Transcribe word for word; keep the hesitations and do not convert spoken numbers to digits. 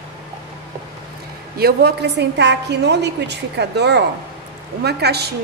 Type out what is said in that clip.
E eu vou acrescentar aqui no liquidificador, ó, uma caixinha.